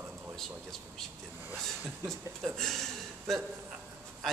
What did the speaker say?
Voice, so I guess maybe she did know it. But I